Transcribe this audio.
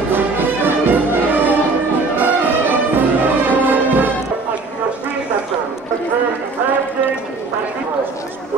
Al signor Sindaco,